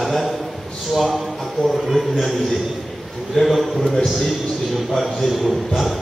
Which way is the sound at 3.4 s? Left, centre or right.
Centre.